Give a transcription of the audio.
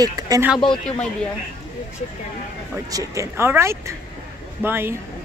And how about you, my dear? Chicken. Or chicken. All right. Bye.